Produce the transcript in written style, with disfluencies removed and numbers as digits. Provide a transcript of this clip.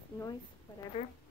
Noise, whatever.